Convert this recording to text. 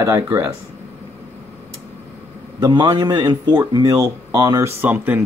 I digress. The monument in Fort Mill honors something